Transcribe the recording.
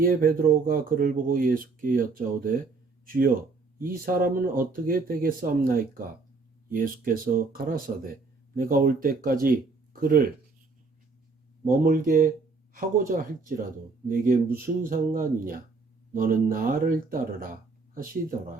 이에 베드로가 그를 보고 예수께 여짜오되 주여, 이 사람은 어떻게 되겠사옵나이까? 예수께서 가라사대 내가 올 때까지 그를 머물게 하고자 할지라도 내게 무슨 상관이냐? 너는 나를 따르라 하시더라.